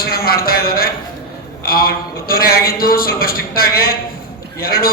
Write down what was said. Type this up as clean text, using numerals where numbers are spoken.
ಮಾಡ್ತಾ ಇದ್ದಾರೆ. ಒತ್ತುವರಿ ಆಗಿದ್ದು ಸ್ವಲ್ಪ ಸ್ಟ್ರಿಕ್ಟ್ ಆಗಿ ಎರಡು.